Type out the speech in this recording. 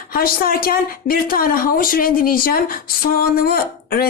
Haşlarken bir tane havuç rendeleyeceğim. Soğanımı